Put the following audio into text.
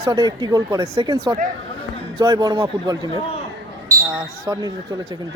শটে একটি গোল করে। সেকেন্ড শট জয় বড়মা ফুটবল টিমের শট নিতে চলেছে কিন্তু।